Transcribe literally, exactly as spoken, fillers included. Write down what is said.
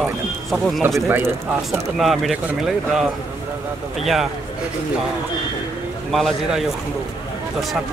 सर्वप्रथम नमस्ते सम्पूर्ण मिडियाकर्मीलाई र यहाँ मालाजी र यो हाम्रो।